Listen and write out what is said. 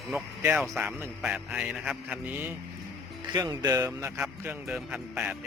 นกแก้ว 318i นะครับ คันนี้ เครื่องเดิมนะครับ เครื่องเดิม1,800